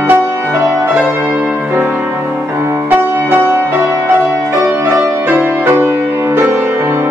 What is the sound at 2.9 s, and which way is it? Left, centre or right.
Music, right.